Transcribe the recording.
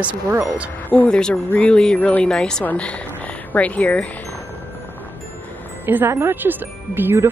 This world. Oh, there's a really, really nice one right here. Is that not just beautiful?